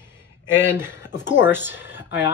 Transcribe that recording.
And of course, I